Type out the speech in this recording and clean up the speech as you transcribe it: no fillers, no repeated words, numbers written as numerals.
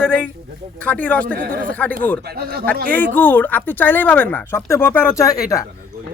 এই খাঁটি রস থেকে তৈরি হচ্ছে খাঁটি গুড়। আর এই গুড় আপনি চাইলেই পাবেন না, সবচেয়ে ব্যাপার হচ্ছে এটা।